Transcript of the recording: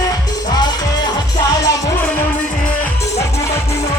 ಮಾತೆ ಹಚ್ಚಾಳ ಮೂರು ಮೂಲಿಗೆ ಬಗ್ಗಿ ಬಗ್ಗಿ.